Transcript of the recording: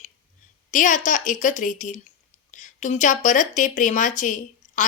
ते आता एकत्र येतील. तुमच्या परत ते प्रेमाचे.